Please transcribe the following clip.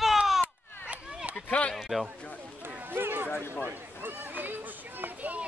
Good cut. No.